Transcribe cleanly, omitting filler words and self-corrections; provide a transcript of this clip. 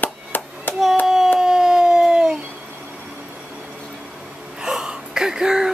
Yay! Good girl.